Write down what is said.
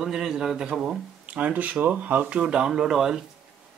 জিনিস যেটা দেখাবো, I want to show how to download oil.